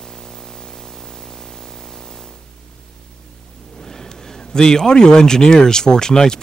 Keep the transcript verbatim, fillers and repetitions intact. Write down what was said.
The audio engineers for tonight's